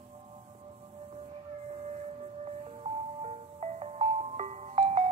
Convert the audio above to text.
(no speech)